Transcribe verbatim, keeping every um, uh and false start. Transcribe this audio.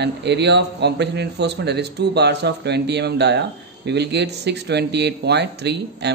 And area of compression reinforcement, that is two bars of twenty millimeter dia, we will get six twenty-eight point three.